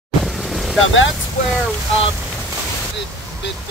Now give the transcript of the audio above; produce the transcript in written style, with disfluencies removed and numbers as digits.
Now that's where the